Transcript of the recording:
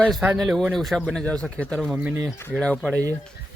Finally હું અને ઉષા બને જાવ છે ખેતરમાં, મમ્મીની એડા ઉપાડીએ.